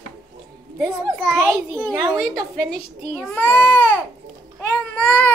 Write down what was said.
This was crazy. Now we need to finish these.